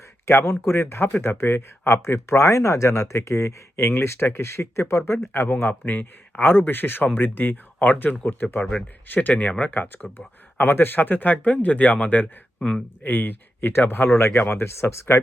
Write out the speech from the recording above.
কেমন করে ধাপে ধাপে আপনি প্রায় না জানা থেকে ইংলিশটাকে শিখতে পারবেন এবং আপনি আরও বেশি সমৃদ্ধি অর্জন করতে পারবেন, সেটা নিয়ে আমরা কাজ করব। আমাদের সাথে থাকবেন। যদি আমাদের এটা ভালো লাগে, আমাদের সাবস্ক্রাইব।